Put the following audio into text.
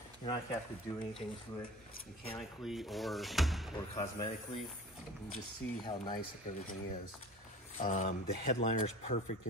You're not gonna have to do anything to it mechanically or cosmetically. You can just see how nice everything is. The headliner's perfect.